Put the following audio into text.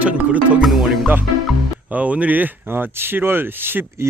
천 그루터기 농원입니다. 오늘이 7월 12일.